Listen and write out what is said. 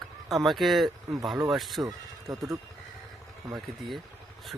আমাকে ভালোবাসছো ততটুকু আমাকে দিয়ে।